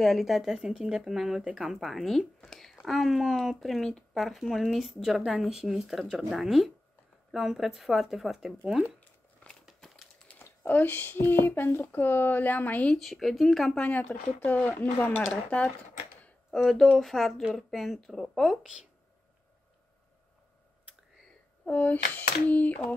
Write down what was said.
Realitatea se întinde pe mai multe campanii. Am primit parfumul Miss Giordani și Mr. Giordani la un preț foarte, foarte bun. Și pentru că le am aici, din campania trecută nu v-am arătat două farduri pentru ochi și o